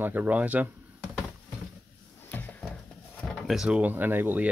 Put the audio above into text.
Like a riser. This will enable the